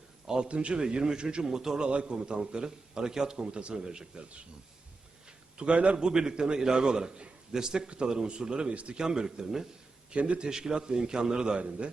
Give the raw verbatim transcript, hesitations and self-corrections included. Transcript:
altıncı ve yirmi üçüncü Motorlu Alay Komutanlıkları Harekat Komutası'na vereceklerdir. Tugaylar bu birliklerine ilave olarak destek kıtaları unsurları ve istihkam bölüklerini kendi teşkilat ve imkanları dahilinde.